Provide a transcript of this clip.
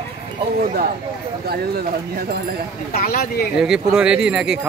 এ কি পুরো রেডি নাকি?